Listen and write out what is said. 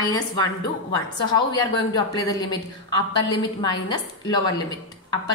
Minus 1 to 1. So how we are going to apply the limit? Upper limit minus lower limit. Upper